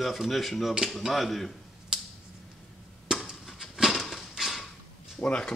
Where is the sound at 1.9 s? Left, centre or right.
Centre.